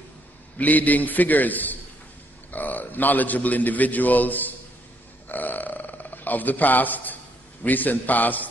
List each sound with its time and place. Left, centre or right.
0.6 s a man's voice: left
5.3 s burping: left
7.6 s a man's voice: left